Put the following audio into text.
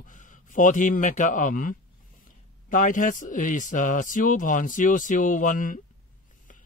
40 mega ohm. Die test is 0.001.